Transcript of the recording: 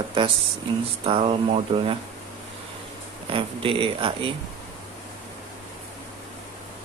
Tes install modulnya FDEAI.